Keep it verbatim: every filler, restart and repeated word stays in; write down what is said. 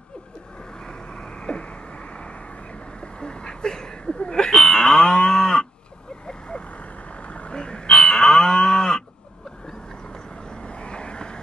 (no speech)